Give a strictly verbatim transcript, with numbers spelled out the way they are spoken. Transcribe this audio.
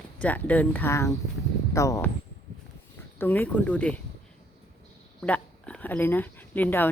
จะเดินทาง ต่อ ตรงนี้คุณดูดิ ดะอะไรนะ ลินดาว